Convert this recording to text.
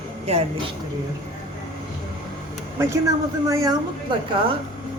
Yerleştiriyorum. Makinamızın ayağı mutlaka.